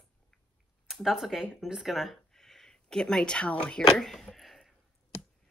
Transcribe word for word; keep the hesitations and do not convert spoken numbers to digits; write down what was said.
That's okay. I'm just gonna get my towel here.